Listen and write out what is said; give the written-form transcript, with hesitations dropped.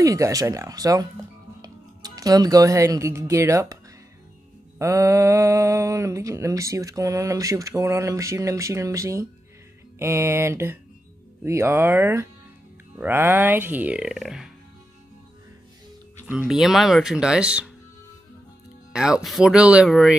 You guys right now. So let me go ahead and get it up. Let me see what's going on. Let me see what's going on. Let me see. Let me see. Let me see. And we are right here. BMI merchandise out for delivery.